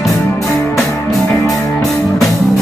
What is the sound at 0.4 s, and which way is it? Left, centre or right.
Music, centre.